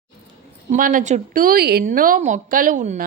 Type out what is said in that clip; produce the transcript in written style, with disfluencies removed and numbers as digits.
మన చుట్టూ ఎన్నో మొక్కలు ఉన్నా.